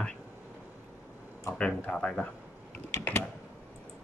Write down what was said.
Này. Ok, mình thả tay ra. Đấy.